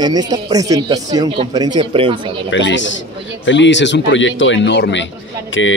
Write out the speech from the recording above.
En esta presentación, conferencia de prensa de la Feliz, feliz, es un proyecto enorme que